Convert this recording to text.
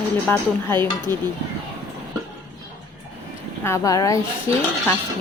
অইলে ভাতুন হাইয়ুম কি দি? আবার আইস্যি 5।